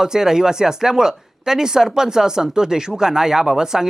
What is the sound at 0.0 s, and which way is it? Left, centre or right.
Speech, centre.